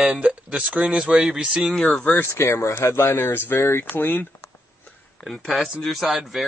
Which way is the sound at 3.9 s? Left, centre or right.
Left.